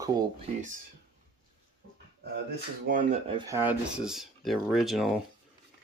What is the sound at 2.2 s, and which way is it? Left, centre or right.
Speech, right.